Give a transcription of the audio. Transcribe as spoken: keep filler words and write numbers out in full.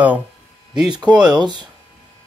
So these coils